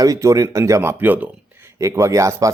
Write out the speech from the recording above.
આવી ચોરીને અંજામ આપ્યો હતો. 1 વાગ્યા આસપાસ.